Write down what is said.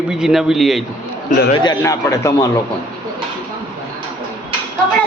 બીજી નવી લઈ આવી તું, એટલે રજા જ ના પડે તમારા લોકોને. કપડા.